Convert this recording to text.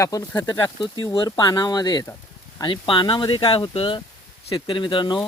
आपण खतं टाकतो ती वर पानामध्ये येतात आणि पानामध्ये काय होतं शेतकरी मित्रांनो.